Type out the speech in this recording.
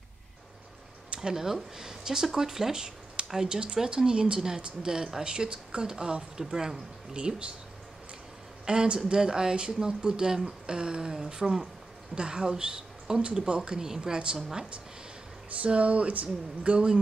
Hello, just a kort flash. I just read on the internet that I should cut off the brown leaves and that I should not put them from the house onto the balcony in bright sunlight. So it's going.